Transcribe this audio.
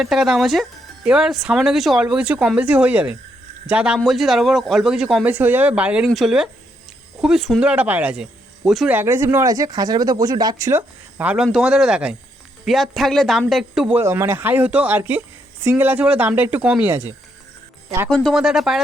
টাকা দাম আছে। এবার সামান্য কিছু অল্প কিছু কম বেশি হয়ে যাবে, যা দাম বলছি তার উপর অল্প কিছু কম বেশি হয়ে যাবে, বার্গেনিং চলবে। খুবই সুন্দর একটা পায়রা আছে, প্রচুর অ্যাগ্রেসিভ নর আছে, খাঁচার ভেতর প্রচুর ডাক ছিল, ভাবলাম তোমাদেরও দেখাই। পেয়ার থাকলে দামটা একটু মানে হাই হতো আর কি, সিঙ্গেল আছে বলে দামটা একটু কমই আছে। এখন তোমাদের একটা পায়রা।